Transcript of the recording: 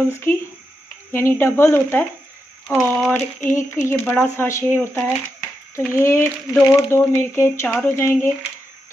की, यानी डबल होता है, और एक ये बड़ा साशे होता है। तो ये दो दो मिलके चार हो जाएंगे।